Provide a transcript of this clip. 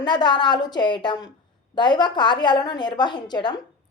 అన్నదానాలు చేయటం, దైవ కార్యాలను నిర్వహించడం.